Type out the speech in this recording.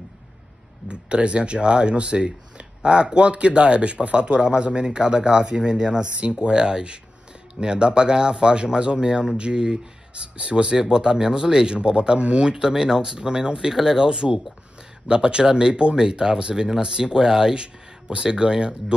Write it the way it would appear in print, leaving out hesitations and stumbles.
R$ 300, não sei. Ah, quanto que dá, Hebert, para faturar mais ou menos em cada garrafinha vendendo a R$ 5? Né? Dá para ganhar a faixa mais ou menos de... Se você botar menos leite, não pode botar muito também não, que senão também não fica legal o suco. Dá para tirar meio por meio, tá? Você vendendo a R$ 5, você ganha